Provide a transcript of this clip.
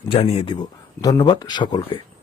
জানিয়ে দিব। ধন্যবাদ সকলকে।